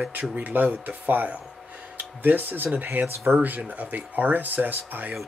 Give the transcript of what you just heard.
To reload the file. This is an enhanced version of the RSSIO